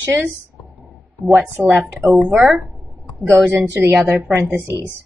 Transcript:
What's left over goes into the other parentheses.